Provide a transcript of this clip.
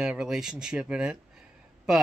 relationship in it. But